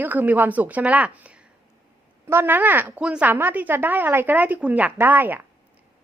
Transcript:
ก็คือมีความสุขใช่ไหมล่ะ ตอนนั้นอ่ะ คุณสามารถที่จะได้อะไรก็ได้ที่คุณอยากได้อ่ะ